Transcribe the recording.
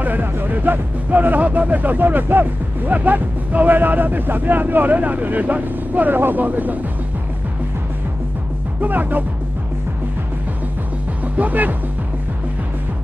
And ammunition. Go to the whole commission, so the club, weapon, going on a mission. Me have the and ammunition. Go to the whole commission. Come back now. Come in.